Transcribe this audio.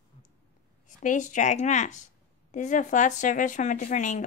Space drags mass. This is a flat surface from a different angle.